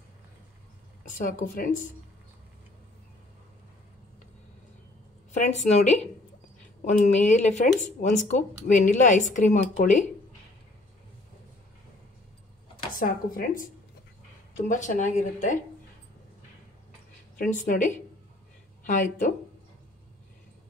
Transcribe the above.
ಸಾಕು friends. Friends ನೋಡಿ, ಒಂದು ಮೇಲೆ ಫ್ರೆಂಡ್ಸ್ ಒಂದು scoop vanilla ice cream ಹಾಕ್ಕೊಳ್ಳಿ, ಸಾಕು ಫ್ರೆಂಡ್ಸ್. ತುಂಬ ಚೆನ್ನಾಗಿರುತ್ತೆ ಫ್ರೆಂಡ್ಸ್. ನೋಡಿ ಆಯಿತು.